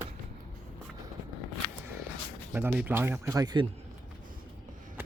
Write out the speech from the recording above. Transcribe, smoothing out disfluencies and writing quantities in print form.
ไม่ต้องรีบร้อนครับ ค่อยๆขึ้น